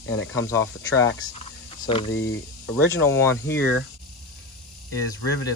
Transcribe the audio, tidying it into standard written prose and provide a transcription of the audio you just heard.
and it comes off the tracks. So the original one here is riveted.